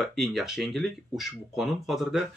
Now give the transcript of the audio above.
Va eng yaxshi yangilik, ushbu qonun hozirda.